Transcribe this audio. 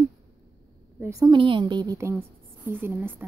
There's so many in baby things, it's easy to miss them.